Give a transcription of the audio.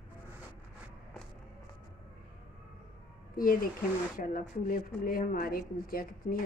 ये देखें माशाल्लाह फूले फूले हमारे कुलचा कितनी।